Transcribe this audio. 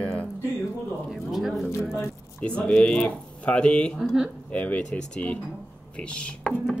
This is very fatty and very tasty fish.